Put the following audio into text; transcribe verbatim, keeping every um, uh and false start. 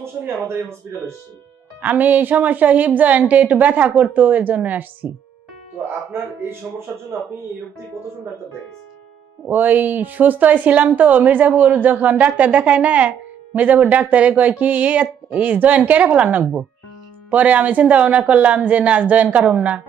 সমস্যা নিয়ে আমাদের এই হসপিটালে এসেছেন? আমি এই সমস্যা হিপ জয়েন্টে একটু ব্যথা করতো, এর জন্য আসছি। তো আপনার এই সমস্যার জন্য আপনি এই অবধি কতজন ডাক্তার দেখাইছেন? ওই সুস্থ ছিলাম তো, মির্জাপুর যখন ডাক্তার দেখায় না, মির্জাপুর ডাক্তারে কয় কি এই জয়েন্ট কেটে ফেলান লাগবো। পরে আমি চিন্তা ভাবনা করলাম যে না, জয়েন কাটুম না।